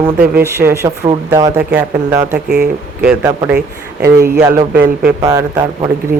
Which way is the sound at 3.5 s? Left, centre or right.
Right.